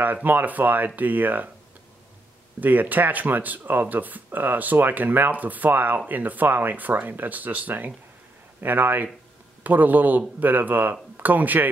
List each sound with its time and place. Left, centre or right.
0.0 s speech: right
2.6 s speech: right